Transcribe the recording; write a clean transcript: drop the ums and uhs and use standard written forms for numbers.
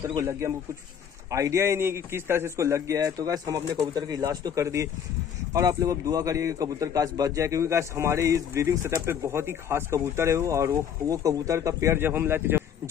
कबूतर को लग गया, हमको कुछ आइडिया ही नहीं है कि किस तरह से इसको लग गया है। तो गाइस हम अपने कबूतर का इलाज तो कर दिए और आप लोग अब दुआ करिए कि कबूतर काश बच जाए, क्योंकि गाइस हमारे इस ब्रीडिंग सेटअप पे बहुत ही खास कबूतर है वो, और वो कबूतर का पेयर जब हम लाए थे, जब।